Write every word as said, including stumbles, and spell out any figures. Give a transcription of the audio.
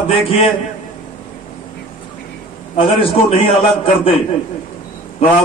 देखिए, अगर इसको नहीं अलग करते।